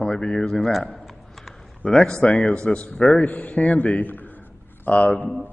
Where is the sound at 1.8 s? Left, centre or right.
Centre.